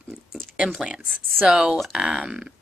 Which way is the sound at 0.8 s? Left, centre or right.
Centre.